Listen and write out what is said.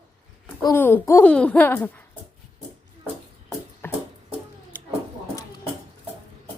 กุ้ง กุ้ง